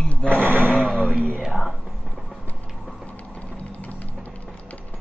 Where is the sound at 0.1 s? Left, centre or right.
Left.